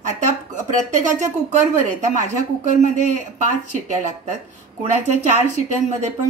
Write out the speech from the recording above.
आता प्रत्येकाच्या कुकरवर आहे, तर माझ्या कुकरमध्ये 5 शिट्या लागतात, कुणाच्या 4 शिट्यांमध्ये पण.